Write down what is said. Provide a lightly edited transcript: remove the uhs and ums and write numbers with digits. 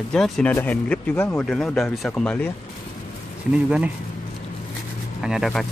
Aja. Sini ada hand grip juga, modelnya udah bisa kembali ya. Sini juga nih. Hanya ada kaca.